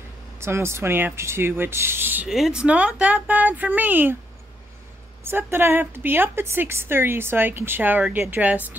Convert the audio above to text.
It's almost 20 after 2, which it's not that bad for me. Except that I have to be up at 6:30 so I can shower, get dressed,